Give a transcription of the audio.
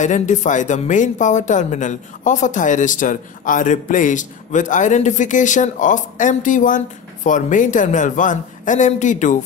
Identify the main power terminal of a thyristor are replaced with identification of MT1 for main terminal 1 and MT2